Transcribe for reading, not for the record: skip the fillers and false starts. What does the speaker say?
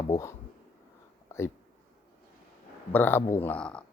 Ay bravo nga.